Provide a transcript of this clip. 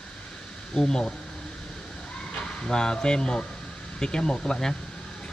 U1 và V1, W1 các bạn nhé.